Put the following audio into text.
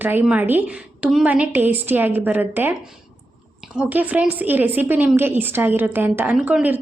Try ಮಾಡಿ, ತುಂಬಾ ಟೇಸ್ಟಿಯಾಗಿ ಬರುತ್ತೆ. ಓಕೆ ಫ್ರೆಂಡ್ಸ್, ಈ ರೆಸಿಪಿ ನಿಮಗೆ ಇಷ್ಟ ಆಗಿರುತ್ತೆ ಅಂತ ಅಂದ್ಕೊಂಡಿರ್ತೀನಿ.